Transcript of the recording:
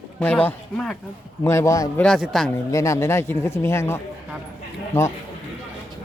เมื่อยบ่ มากครับ เมื่อยบ่เวลาสิตั้งนี่ได้น้ำได้น้ำกินคือสิมีแห้งเนาะ ครับ เนาะ